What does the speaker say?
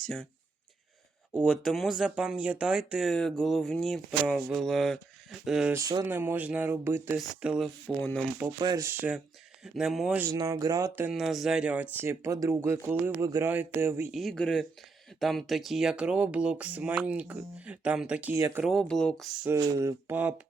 От, тому запам'ятайте головні правила, що не можна робити з телефоном. По-перше, не можна грати на зарядці. По-друге, коли ви граєте в ігри, там такі як Roblox, PUBG.